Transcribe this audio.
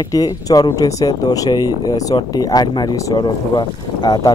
একটি চর উঠেছে, তো সেই চরটি আইরমারি চর অথবা তার।